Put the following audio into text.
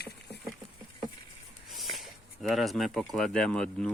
Зараз ми покладемо одну.